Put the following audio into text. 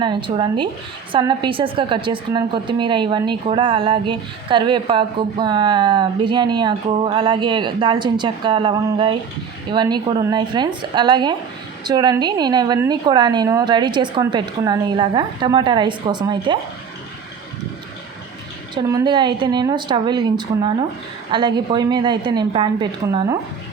చూడండి, సన్న పీసెస్గా కట్ చేసుకున్నాను. కొత్తిమీర ఇవన్నీ కూడా, అలాగే కరివేపాకు, బిర్యానీ ఆకు, అలాగే దాల్చిన చెక్క, లవంగాయ ఇవన్నీ కూడా ఉన్నాయి ఫ్రెండ్స్. అలాగే చూడండి, నేను ఇవన్నీ కూడా నేను రెడీ చేసుకొని పెట్టుకున్నాను ఇలాగా టమాటా రైస్ కోసం అయితే. చూడండి, ముందుగా అయితే నేను స్టవ్ వెలిగించుకున్నాను. అలాగే పొయ్యి మీద అయితే నేను ప్యాన్ పెట్టుకున్నాను.